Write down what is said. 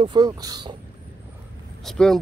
Folks, Spoon.